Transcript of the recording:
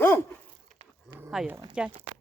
Hayır ama gel.